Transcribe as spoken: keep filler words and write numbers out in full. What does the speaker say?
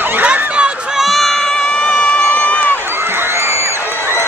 Let's go, Trey!